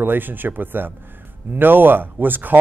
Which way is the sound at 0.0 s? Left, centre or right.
Right.